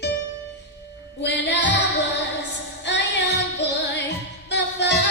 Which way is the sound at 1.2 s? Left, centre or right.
Left.